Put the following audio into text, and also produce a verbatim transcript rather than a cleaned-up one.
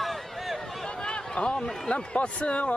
Ja, lämpas.